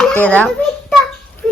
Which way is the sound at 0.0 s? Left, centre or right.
Centre.